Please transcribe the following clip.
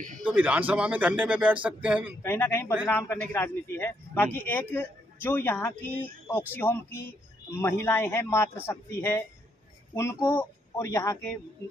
तो विधानसभा में धरने में बैठ सकते हैं। कहीं ना कहीं बदनाम करने की राजनीति है। बाकी एक जो यहाँ की ऑक्सीहोम की महिलाएं हैं, मातृशक्ति है, उनको और यहाँ के